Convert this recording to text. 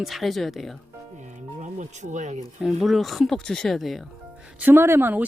잘해줘야 돼요. 예, 물 한번 주어야겠네. 예, 물을 흠뻑 주셔야 돼요. 주말에만.